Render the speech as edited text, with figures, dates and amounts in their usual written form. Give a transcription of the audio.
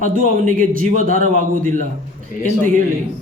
ಅದು ಅವನಿಗೆ ಜೀವಾಧಾರವಾಗುವುದಿಲ್ಲ ಎಂದು ಹೇಳಿ.